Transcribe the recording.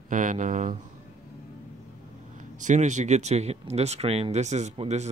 And as soon as you get to this screen, this is